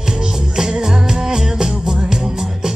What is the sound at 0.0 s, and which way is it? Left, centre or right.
Music, centre.